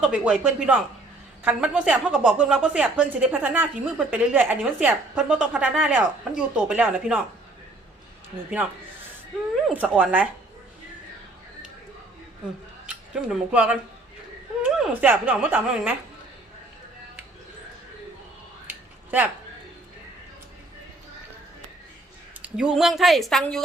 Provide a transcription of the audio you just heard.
ต้องไปอวยเพิ่นพี่น้อง คันมันบ่แซ่บเฮาก็บอกเพิ่นว่าบ่แซ่บเพิ่นสิได้พัฒนาฝีมือเพิ่นไปเรื่อยๆอันนี้มันแซ่บเพิ่นบ่ต้องพัฒนาแล้ว มันอยู่โตไปแล้วนะพี่น้อง นี่พี่น้อง สะอ่อนเลย จุ่มเดี๋ยวหมกครัวกัน แซ่บพี่น้องมาตามมาเห็นไหม แซ่บอยู่เมืองไทยสั่งอยู่